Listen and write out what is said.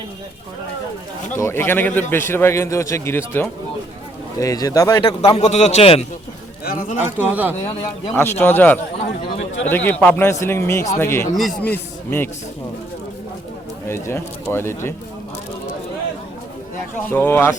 তো এখানে কিন্তু বেশিরভাগ কিন্তু হচ্ছে গৃহস্থ। তো এই যে দাদা, এটা দাম কত যাচ্ছেন? 8,000। এটা কি পাবনায় সিলিং মিক্স নাকি? Mix mix. Mix. এই যে কোয়ালিটি। তো আজ।